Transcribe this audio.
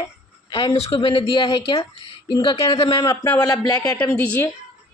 And उसको मैंने दिया है क्या, इनका कहना था मैम अपना वाला ब्लैक आइटम दीजिए।